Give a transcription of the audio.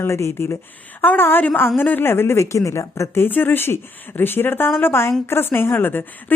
രീതിയിൽ. അവിടെ ആരും അങ്ങനെ ഒരു ലെവലിൽ വെക്കുന്നില്ല. പ്രത്യേകിച്ച് ഋഷിയുടെ അടുത്താണല്ലോ ഭയങ്കര സ്നേഹമുള്ളത്.